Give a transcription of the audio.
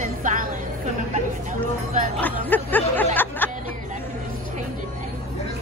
In silence, so nobody would notice. But because I'm hoping to get back together and I can just change it back.